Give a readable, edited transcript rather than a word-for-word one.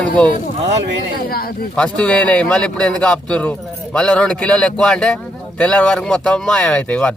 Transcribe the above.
ఎందుకు ఫస్ట్ వేయినాయి, మళ్ళీ ఇప్పుడు ఎందుకు ఆపుతుర్రు? మళ్ళీ 2 కిలోలు ఎక్కువ అంటే తెల్లారి వరకు మొత్తం మాయమవుతాయి.